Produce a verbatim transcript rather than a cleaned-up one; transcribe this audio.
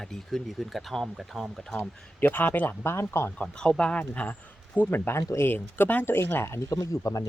ดีขึ้นดีขึ้นกระท่อมกระท่อมกระท่อม เดี๋ยวพาไปหลังบ้านก่อนก่อนเข้าบ้านนะคะพูดเหมือนบ้านตัวเอง ก็บ้านตัวเองแหละ อันนี้ก็มาอยู่ประมาณ